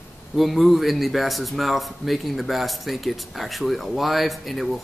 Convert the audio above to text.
will move in the bass's mouth, making the bass think it's actually alive, and it will